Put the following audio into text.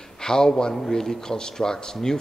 How one really constructs new